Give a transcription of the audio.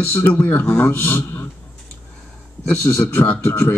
This is the warehouse. This is a tractor trailer.